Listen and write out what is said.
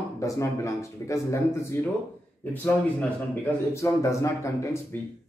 Does not belongs to, because length 0, epsilon is not, because epsilon does not contains B.